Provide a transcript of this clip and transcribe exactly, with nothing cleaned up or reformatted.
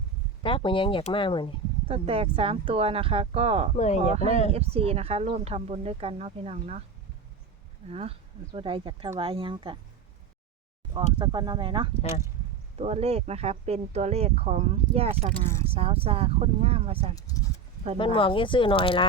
จักมันยังอยากมามื้อนี้ ถ้าแตกสามตัวนะคะ ก็ เมื่อย ขอให้ อยากมา FC นะคะ ร่วมทำบุญด้วยกันเนาะพี่น้องเนาะเนาะผู้ใดอยากถวายหยังกะ ออกสักก่อนเนาะแม่เนาะ ค่ะ ตัวเลขนะคะ เป็นตัวเลขของย่าสง่าสาวซาคนงามว่าสั่นเพิ่น มันบอกอย่าซื้อหน่อยหล